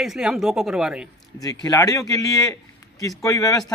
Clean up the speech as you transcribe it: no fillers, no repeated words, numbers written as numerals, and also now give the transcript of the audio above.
इसलिए हम 2 को करवा रहे हैं। जी, खिलाड़ियों के लिए कोई व्यवस्था?